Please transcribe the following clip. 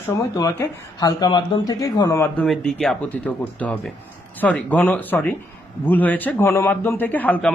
সময় তোমাকে হালকা মাধ্যম থেকে ঘন মাধ্যমের দিকে আপতিত করতে হবে। সরি, ভুল হয়েছে, ঘন মাধ্যম থেকে হালকা।